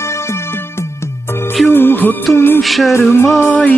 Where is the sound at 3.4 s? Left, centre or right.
Centre.